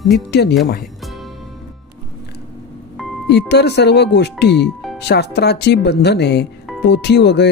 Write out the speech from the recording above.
नित्य नियम आहे. इतर सर्व गोष्टी, शास्त्राची बंधने, पोथी वगैरे.